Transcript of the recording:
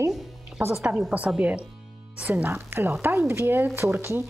Pozostawił po sobie syna Lota i dwie córki.